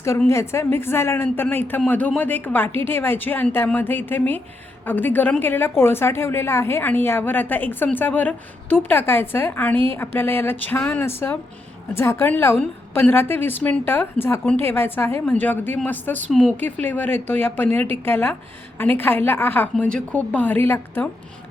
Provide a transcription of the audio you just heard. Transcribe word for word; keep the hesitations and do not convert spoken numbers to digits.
करून घ्यायचं आहे. मिक्स झाल्यानंतर ना इथं मधोमध एक वाटी ठेवायची आणि त्यामध्ये इथे मी अगदी गरम केलेला कोळसा ठेवलेला आहे आणि यावर आता एक चमचाभर तूप टाकायचं आहे आणि आपल्याला याला छान असं झाकण लावून पंधरा ते वीस मिनटं झाकून ठेवायचं आहे. म्हणजे अगदी मस्त स्मोकी फ्लेवर येतो या पनीर टिक्क्याला आणि खायला आहा म्हणजे खूप भारी लागतं.